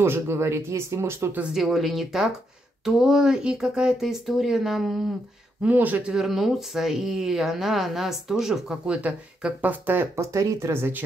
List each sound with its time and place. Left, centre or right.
0.0 s speech: right
1.5 s speech: centre
5.6 s speech: centre
6.1 s speech: centre; by 10.0 s right
10.1 s speech: right